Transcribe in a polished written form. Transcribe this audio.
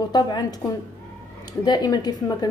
وطبعا تكون دائما كيف ما.